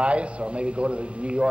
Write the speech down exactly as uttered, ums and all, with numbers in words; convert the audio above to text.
Or maybe go to the New York.